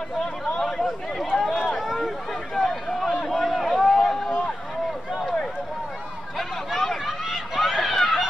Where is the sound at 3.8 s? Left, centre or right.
Centre.